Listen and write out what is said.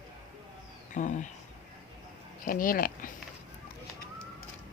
แค่นี้แหละ